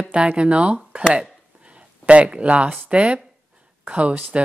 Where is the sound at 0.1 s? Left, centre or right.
Right.